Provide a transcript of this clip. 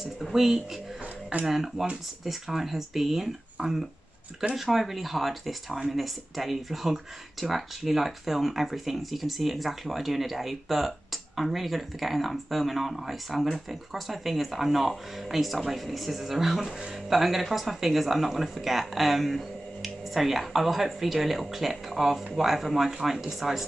Of the week. And then once this client has been, I'm going to try really hard this time in this daily vlog to actually like film everything so you can see exactly what I do in a day, but I'm really good at forgetting that I'm filming, aren't I? So I'm going to cross my fingers that I'm not, I need to stop waving these scissors around, but I'm going to cross my fingers that I'm not going to forget. So yeah, I will hopefully do a little clip of whatever my client decides.